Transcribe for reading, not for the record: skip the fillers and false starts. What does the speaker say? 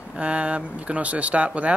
You can also start without.